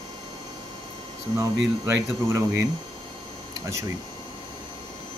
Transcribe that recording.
So now we'll write the program again. I'll show you.